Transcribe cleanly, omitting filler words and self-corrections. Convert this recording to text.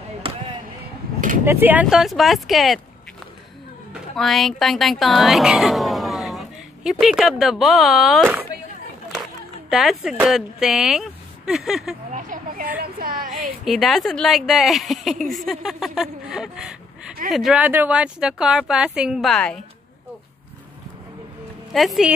Let's see Anton's basket. Oink, toink, toink, toink. He picked up the balls. That's a good thing. Wala siyang pakialam sa egg. He doesn't like the eggs. He'd rather watch the car passing by. Let's see.